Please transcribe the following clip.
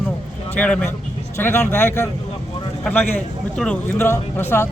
చేయడమే. చనగాని దయాకర్, అట్లాగే మిత్రుడు ఇంద్ర ప్రసాద్.